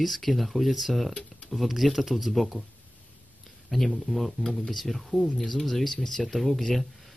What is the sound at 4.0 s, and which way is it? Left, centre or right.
Speech, centre.